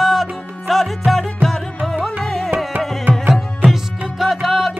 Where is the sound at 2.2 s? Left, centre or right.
Centre.